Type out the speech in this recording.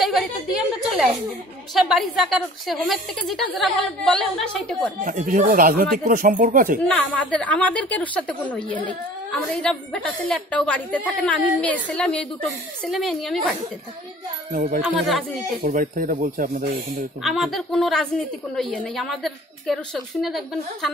এই বাড়িতে দিয়ে আমরা চলে আসবো। সে বাড়ি যাকার সে হোমের থেকে যেটা যারা বলে ওরা সেইটা করবে। এ পিছনে কোনো রাজনৈতিক কোনো সম্পর্ক আছে? না, আমাদের কারোর সাথে কোনো ইয়ে নেই। আমরা এরা বেটা ছেলে একটাও বাড়িতে থাকে না, আমি মেয়ে ছেলে, আমি এই দুটো ছেলে মেয়ে নিয়ে আমি বাড়িতে থাকি। না, ওর বাড়ি আমার রাজনীতি, ওর বাড়ি থেকে এটা বলছে আপনাদের এখান থেকে আমাদের কোনো রাজনীতি কোনো ইয়ে নেই। আমাদের কেরোর শুনে দেখবেন থানা।